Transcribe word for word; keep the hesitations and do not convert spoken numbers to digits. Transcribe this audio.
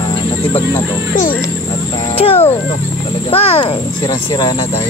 Natibag na to. Three, At uh, two, ito, talagang one. Sira-sira na dahil.